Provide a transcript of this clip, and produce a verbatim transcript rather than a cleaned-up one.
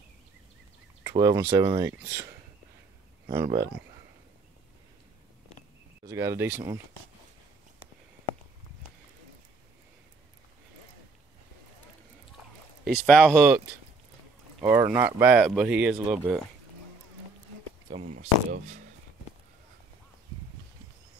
twelve and seven eighths. Not a bad one. I got a decent one. He's foul hooked. Or not bad, but he is a little bit. Filming myself.